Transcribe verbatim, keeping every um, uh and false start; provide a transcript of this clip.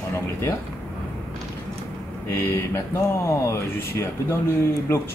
En Angleterre. Et maintenant, je suis un peu dans le blockchain.